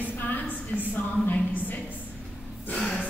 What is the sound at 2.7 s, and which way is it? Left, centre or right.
Gasp, centre.